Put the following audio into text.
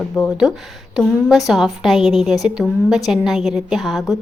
ನೋಡ್ಬೋದು, ತುಂಬ ಸಾಫ್ಟಾಗಿದೆ ಈ ದೋಸೆ, ತುಂಬ ಚೆನ್ನಾಗಿರುತ್ತೆ ಹಾಗೂ.